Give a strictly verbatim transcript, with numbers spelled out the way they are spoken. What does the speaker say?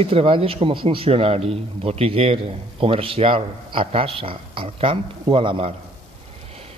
Treballes com a funcionari, botiguer, comercial, a casa, al camp o a la mar.